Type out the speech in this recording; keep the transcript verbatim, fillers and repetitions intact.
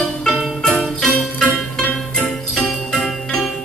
(no speech)